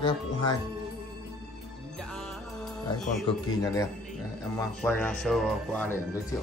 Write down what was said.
Ghép cũng hay. Đấy, còn cực kỳ là đẹp. Đấy, em quay ra sơ qua để em giới thiệu.